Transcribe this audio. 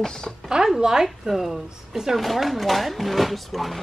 I like those. Is there more than one? No, just one.